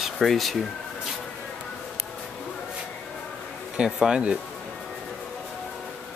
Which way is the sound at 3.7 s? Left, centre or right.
Centre.